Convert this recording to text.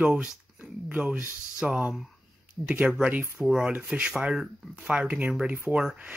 Goes to get ready for the fish fire to get ready for.